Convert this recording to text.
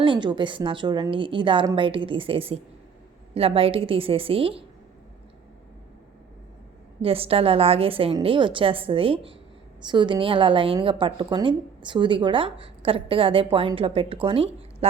నేను చూపిస్తున్నా చూడండి. ఈ దారం బయటికి తీసేసి ఇలా బయటికి తీసేసి జస్ట్ అలా లాగేసేయండి, వచ్చేస్తుంది. సూదిని అలా లైన్గా పట్టుకొని సూది కూడా కరెక్ట్గా అదే పాయింట్లో పెట్టుకొని.